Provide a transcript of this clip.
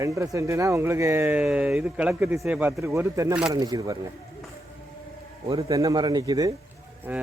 2.5 சென்ட்டுனா உங்களுக்கு இது கிழக்கு திசையை பார்த்துட்டு ஒரு தென்னை மரம் நிற்கிது பாருங்கள். ஒரு தென்னை மரம் நிற்கிது.